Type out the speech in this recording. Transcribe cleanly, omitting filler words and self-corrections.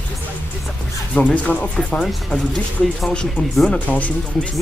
So, mir ist gerade aufgefallen, also Dichtring tauschen und Birne tauschen funktioniert.